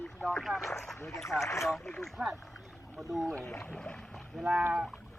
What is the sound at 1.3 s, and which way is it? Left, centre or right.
Boat, left.